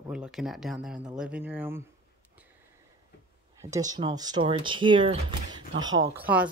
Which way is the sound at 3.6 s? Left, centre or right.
Centre.